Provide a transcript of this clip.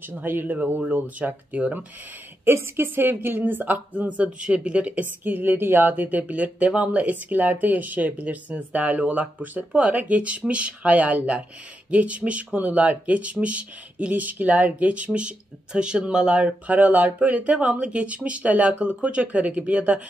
Için hayırlı ve uğurlu olacak diyorum. Eski sevgiliniz aklınıza düşebilir, eskileri yad edebilir, devamlı eskilerde yaşayabilirsiniz değerli Oğlak Burçları. Bu ara geçmiş hayaller, geçmiş konular, geçmiş ilişkiler, geçmiş taşınmalar, paralar, böyle devamlı geçmişle alakalı koca karı gibi ya da